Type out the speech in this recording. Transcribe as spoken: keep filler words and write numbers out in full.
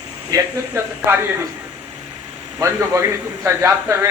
याच्यात त्याचं कार्य दिसतं. बंधू भगिनी, तुमचा जास्त वेळ.